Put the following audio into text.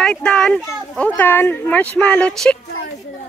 Right, done. All done. Marshmallow chick.